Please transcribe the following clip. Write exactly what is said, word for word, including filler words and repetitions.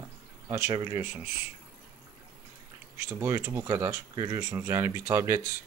Açabiliyorsunuz. İşte boyutu bu kadar. Görüyorsunuz, yani bir tablet.